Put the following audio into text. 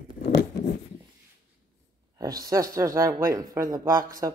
Her sisters are waiting for the box.